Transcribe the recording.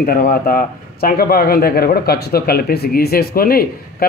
తర్వాత చంక భాగం దగ్గర కూడా ఖర్చుతో కలిపేసి గీసేసుకొని.